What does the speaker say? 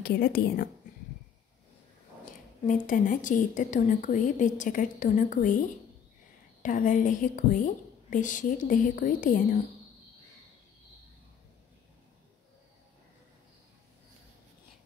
කියලා තියෙනවා. මෙතන චීත්ත තුනකුයි bed jacket තුනකුයි towel එකකුයි bed sheet දෙකකුයි තියෙනවා.